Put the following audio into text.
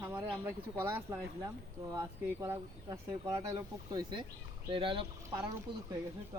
খামারে আমরা কিছু কলা গাছ লাগাইছিলাম, তো আজকে এই কলা গাছ থেকে কলাটা হলো পোক্ত হয়েছে, তো এটা হলো পাড়ার উপযুক্ত হয়ে গেছে। তো।